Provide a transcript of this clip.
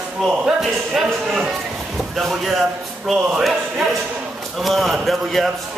Sprawl. Yes, good. Double jab, sprawl. Yes. Come on, double jab.